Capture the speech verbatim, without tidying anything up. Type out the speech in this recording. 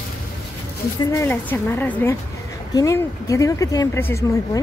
Esta es la de las chamarras, vean. Tienen, yo digo que tienen precios muy buenos.